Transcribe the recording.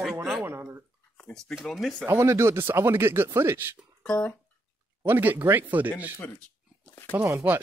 When I went under and stick it on this side. I want to do it this. I want to get good footage. Carl. I want to get great footage. In this footage. Hold on, watch.